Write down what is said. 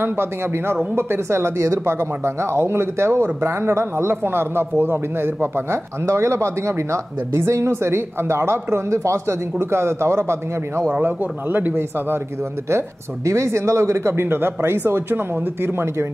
பார்த்தீங்க அப்படின்னா ரொம்ப பெருசாக எல்லாத்தையும் எதிர்பார்க்க மாட்டாங்க. அவங்களுக்கு தேவை ஒரு பிராண்டடாக நல்ல ஃபோனாக இருந்தால் போதும் அப்படின்னு தான் எதிர்பார்ப்பாங்க. அந்த வகையில் பார்த்தீங்க அப்படின்னா இந்த டிசைனும் சரி, அந்த அடாப்டர் வந்து ஃபாஸ்ட் சார்ஜிங் கொடுக்காத தவிர பார்த்தீங்க அப்படின்னா ஓரளவுக்கு ஒரு நல்ல டிவைஸாக தான் இருக்குது இது வந்துட்டு. ஸோ டிவைஸ் எந்த அளவுக்கு இருக்குது அப்படின்றத ப்ரைஸை வச்சும் நம்ம வந்து தீர்மானிக்க வேண்டிய.